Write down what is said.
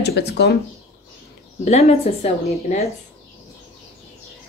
عجبتكم بلا ما تنساوني البنات.